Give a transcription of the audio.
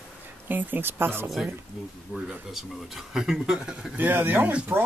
Anything's possible, right? We'll worry about that some other time. Yeah, the only problem.